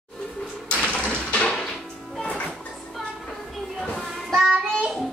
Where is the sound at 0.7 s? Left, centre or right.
Centre.